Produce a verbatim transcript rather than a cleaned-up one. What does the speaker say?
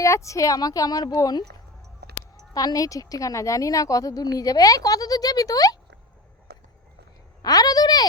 যাচ্ছে আমাকে আমার বোন, তার নেই ঠিক ঠিকানা, জানি না কত দূর নিয়ে যাবে। এই কত দূর যাবি তুই? আরো দূরে।